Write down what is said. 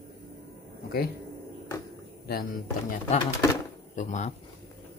Oke. Dan ternyata, aduh maaf.